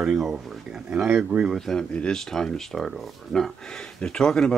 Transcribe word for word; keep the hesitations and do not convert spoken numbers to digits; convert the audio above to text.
Over again. And I agree with them. It is time to start over. Now, they're talking about